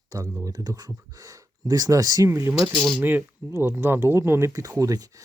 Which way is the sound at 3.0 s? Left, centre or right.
Right.